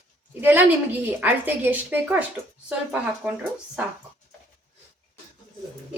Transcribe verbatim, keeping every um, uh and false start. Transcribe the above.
ಇದೆಲ್ಲ ನಿಮಗೆ ಅಳತೆಗೆ ಎಷ್ಟು ಬೇಕೋ ಅಷ್ಟು, ಸ್ವಲ್ಪ ಹಾಕ್ಕೊಂಡ್ರು ಸಾಕು.